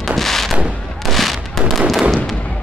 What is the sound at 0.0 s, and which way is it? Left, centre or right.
Artillery fire, centre.